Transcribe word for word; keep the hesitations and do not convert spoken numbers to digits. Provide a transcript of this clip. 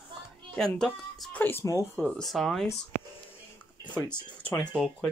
Yeah, and the dock is pretty small for the size. For it's for twenty-four quid.